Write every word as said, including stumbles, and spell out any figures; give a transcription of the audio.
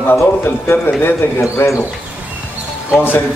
Gobernador del P R D de Guerrero. Con